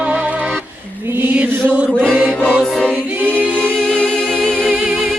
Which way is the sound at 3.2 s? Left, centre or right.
Left.